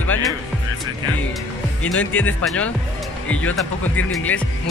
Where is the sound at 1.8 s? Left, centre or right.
Centre.